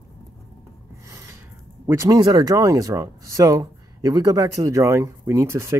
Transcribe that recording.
Which means that our drawing is wrong. So if we go back to the drawing, we need to fix